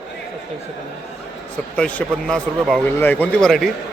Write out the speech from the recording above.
2750 रुपये भाव गेलेला आहे. कोणती व्हरायटी?